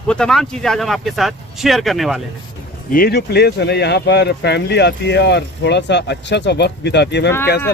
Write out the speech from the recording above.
वो तमाम चीज़ें आज हम आपके साथ शेयर करने वाले हैं। ये जो प्लेस है ना, यहाँ पर फैमिली आती है और थोड़ा सा अच्छा सा वक्त बिताती है। मैम, कैसा